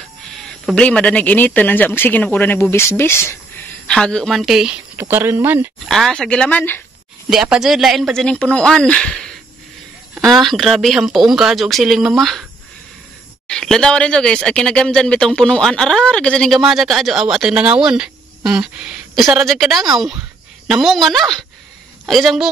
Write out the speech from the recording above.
Problema da nag-initan anja magsige na ko da nagbubisbis. Hago man kay tukaron man. Ah, sa gilaman. Di apa jud lain pa jud ning punuan. Ah, grabe hampuong ka og siling mama. Lantawa rin guys, ang kinagamjan bitong punuan arar gud ning gamaja ka adyo awa atang dangawon. Isa ra jud kadangaw. Namunga na. Ay isang bunga.